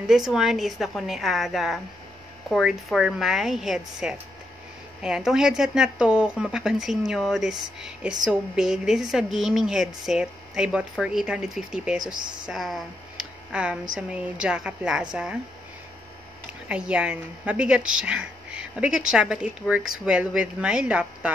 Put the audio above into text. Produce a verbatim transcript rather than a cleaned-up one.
This one is the, uh, the cord for my headset. Ayan, tong headset na to, kung mapapansin nyo, this is so big. This is a gaming headset. I bought for eight hundred fifty pesos sa, um, sa may Jaca Plaza. Ayan, mabigat siya. Mabigat siya, but it works well with my laptop.